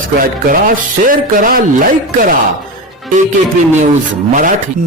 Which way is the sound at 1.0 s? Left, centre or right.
Right.